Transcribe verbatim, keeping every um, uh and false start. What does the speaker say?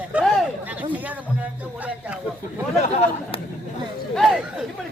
ஏய். நாங்க செய்யாத முன்னேற்றத்தை ஓடியாட்டாவோம். ஏய், இப்படி.